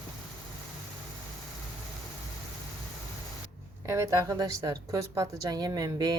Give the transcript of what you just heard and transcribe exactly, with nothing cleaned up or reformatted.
Evet arkadaşlar, köz patlıcan yemeğimi beğen.